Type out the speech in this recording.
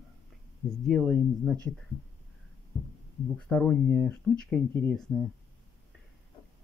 Сделаем, значит, двухсторонняя штучка интересная.